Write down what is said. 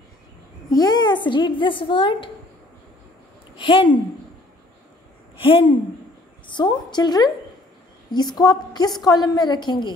Yes, read this word. Hen. Hen. So children, इसको आप किस कॉलम में रखेंगे?